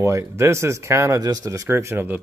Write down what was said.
Anyway, this is kind of just a description of the